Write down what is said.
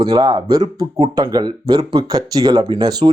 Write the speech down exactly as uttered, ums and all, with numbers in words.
பார்த்தீங்களா, வெறுப்பு கூட்டங்கள், வெறுப்பு கட்சிகள் அப்படின்னு. சூரிய.